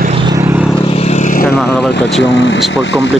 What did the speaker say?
Yan mga kabarkads, yung sport complex.